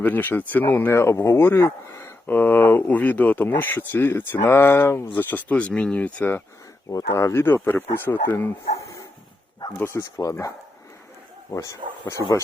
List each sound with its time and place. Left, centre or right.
0.0 s speech: left
6.9 s speech: left
9.7 s speech: left
10.2 s speech: left
11.5 s speech: left